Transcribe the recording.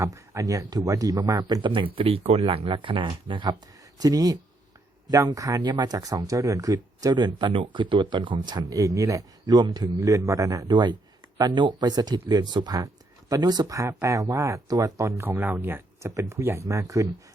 อันนี้ถือว่าดีมากๆ เป็นตำแหน่งตรีโกณหลังลัคนานะครับ ทีนี้ ดาวอังคารเนี่ยมาจาก2เจ้าเรือนคือเจ้าเรือนตนุคือตัวตนของฉันเองนี่แหละ รวมถึงเรือนมรณะด้วย ตนุไปสถิตเรือนสุภะตนุสุภะแปลว่าตัวตนของเราเนี่ยจะเป็นผู้ใหญ่มากขึ้น